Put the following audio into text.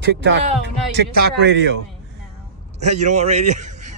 TikTok, No, you TikTok radio. Me. No. You don't want radio?